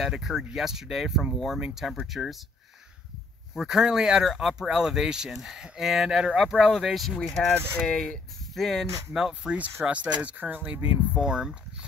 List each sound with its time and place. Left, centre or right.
0.0 s speech: centre
3.5 s speech: centre
8.5 s speech: centre
9.1 s speech: centre
9.8 s speech: right